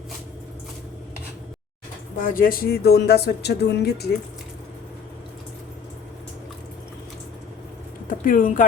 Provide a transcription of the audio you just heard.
भाजी अशी दोनदा स्वच्छ धुवून घेतली. आता पिळून काढ.